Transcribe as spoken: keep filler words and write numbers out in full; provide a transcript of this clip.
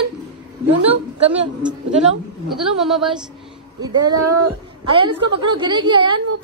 No no, come here, इधर आओ, इधर आओ मम्मा, बस इधर आओ। अयान इसको पकड़ो, गिरेगी अयान वो।